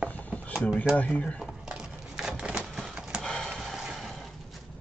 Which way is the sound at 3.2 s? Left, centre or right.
Centre.